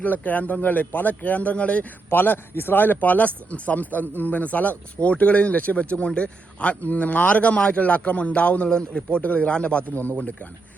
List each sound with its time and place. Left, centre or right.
0.0 s speech: left
2.0 s a man's voice: left
9.9 s speech: left